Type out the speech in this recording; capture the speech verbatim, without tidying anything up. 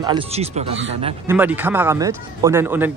Alles Cheeseburger sind da, ne? Nimm mal die Kamera mit und dann, und dann.